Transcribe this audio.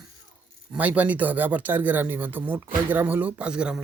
মাইপা নিতে হবে, আবার 4 গ্রাম নেবেন। তো মোট কয় গ্রাম হলো? 5 গ্রাম।